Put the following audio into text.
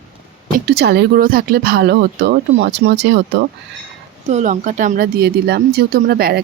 একটু চালের গুঁড়ো থাকলে ভালো হতো, একটু মচমচে হতো। তো লঙ্কাটা আমরা দিয়ে দিলাম, যেহেতু আমরা।